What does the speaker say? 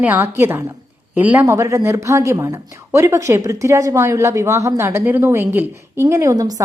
ആക്കിയതാണ്. എല്ലാം അവരുടെ നിർഭാഗ്യമാണ്. ഒരുപക്ഷെ പൃഥ്വിരാജുമായുള്ള വിവാഹം നടന്നിരുന്നുവെങ്കിൽ ഇങ്ങനെയൊന്നും.